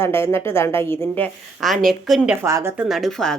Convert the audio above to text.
എന്നിട്ട് ദാണ്ട ഇതിന്റെ ആ നെക്കിന്റെ ഭാഗത്ത് നടുഭാഗത്ത്.